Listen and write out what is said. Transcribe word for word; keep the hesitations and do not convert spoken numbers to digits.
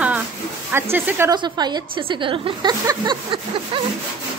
हाँ अच्छे से करो सफाई, अच्छे से करो।